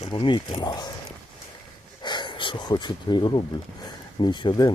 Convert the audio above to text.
Або мій канал. Що хочу, то і роблю. Мій щоденник.